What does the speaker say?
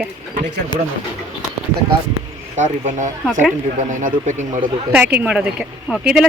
Next godown. Car ribbon, satin ribbon ಏನಾದರೂ packing ಮಾಡೋದಕ್ಕೆ. Packing ಮಾಡೋದಕ್ಕೆ. ಓಕೆ, ಇದೆಲ್ಲ.